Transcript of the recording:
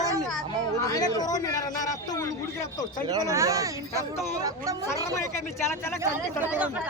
ఆయన కుర్రోడిని, నా రక్తం గుడికి రక్తం చంటి రక్తం సర్రమైపోయింది, చాలా చాలా.